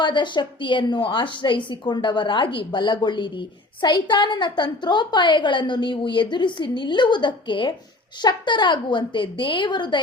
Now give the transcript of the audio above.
ಶಕ್ತಿಯನ್ನು ಆಶ್ರಯಿಸಿಕೊಂಡವರಾಗಿ ಬಲಗೊಳ್ಳಿರಿ. ಸೈತಾನನ ತಂತ್ರೋಪಾಯಗಳನ್ನು ನೀವು ಎದುರಿಸಿ ನಿಲ್ಲುವುದಕ್ಕೆ ಶಕ್ತರಾಗುವಂತೆ ದೇವರು.